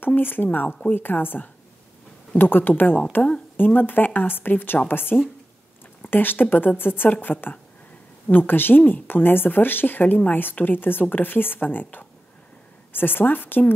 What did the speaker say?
Помисли малко и каза: Докато Белота има две аспри в джоба си, те ще бъдат за църквата. Но кажи ми, поне завършиха ли майсторите зографисването? Сеслав кимна.